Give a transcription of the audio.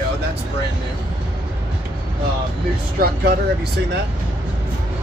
That's brand new. New strut cutter, have you seen that?